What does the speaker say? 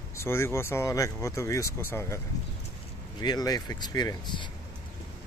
సోది కోసం లేకపోతే వ్యూస్ కోసం కాదు, real life experience.